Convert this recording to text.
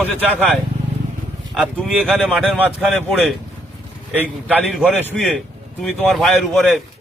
বসে চা খায়, আর তুমি এখানে মাঠের মাঝখানে পড়ে এই টালির ঘরে শুয়ে তুমি তোমার ভাইয়ের উপরে।